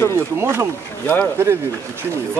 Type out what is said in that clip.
Нету. Можемо перевірити чи ні?